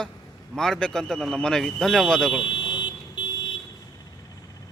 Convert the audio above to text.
ಮಾಡಬೇಕಂತ ನನ್ನ ಮನವಿ. ಧನ್ಯವಾದಗಳು.